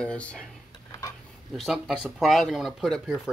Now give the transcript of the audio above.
There's a surprise I'm going to put up here for